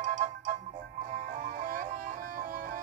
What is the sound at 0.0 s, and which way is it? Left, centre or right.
Music, right.